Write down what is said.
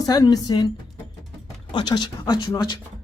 Sen misin? Aç aç aç şunu aç.